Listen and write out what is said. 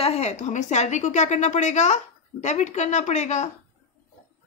है, तो हमें सैलरी को क्या करना पड़ेगा? डेबिट करना पड़ेगा।